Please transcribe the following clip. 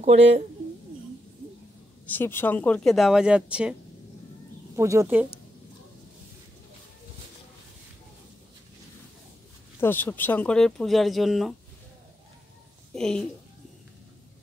করে শিব শঙ্করকে দেওয়া যাচ্ছে পুজোতে। তো শিবশঙ্করের পূজার জন্য এই।